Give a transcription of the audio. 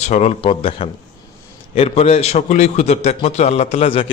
সরল পথ দেখান। এরপরে সকলেই ক্ষুধার্ত, একমাত্র আল্লাহ তাআলা যাকে